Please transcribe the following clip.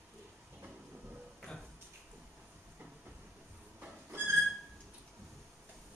(no speech)